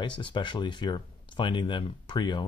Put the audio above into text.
Especially if you're finding them pre-owned.